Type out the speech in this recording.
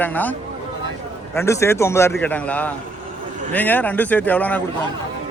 ரெண்டும் சேர்த்து 9,000 கேட்டாங்களா? நீங்கள் ரெண்டும் சேர்த்து எவ்வளோண்ணா கொடுக்கலாம்?